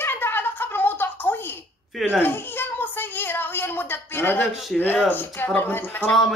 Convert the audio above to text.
عندها علاقة بالموضوع قوي. فعلا. هي المسيرة وهي المدبره. هذاك الشيء هي بنت الحرام، بنت الحرام.